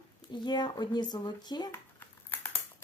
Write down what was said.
Є одні золоті.